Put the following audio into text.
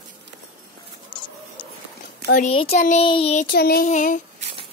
और ये चने हैं।